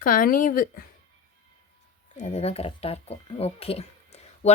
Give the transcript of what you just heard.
கனிவு, அதுதான் கரெக்டாக இருக்கும். ஓகே.